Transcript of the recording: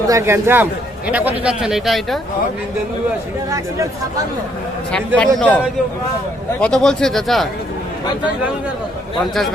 গ্যাঞ্জাম। এটা কত যাচ্ছেন? এটা এটা 56। কত বলছে চাচা? 50।